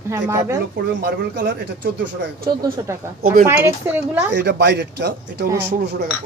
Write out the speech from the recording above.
এই কাপগুলো পড়বে মার্বেল কালার, এটা 1400 টাকা। 1400 টাকা। ওভেন পাইরেক্সের এগুলা? এটা বাইরেরটা, এটা হলো 1600 টাকা।